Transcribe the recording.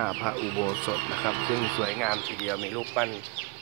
พระอุโบสถนะครับ ซึ่งสวยงามทีเดียวมีรูปปั้น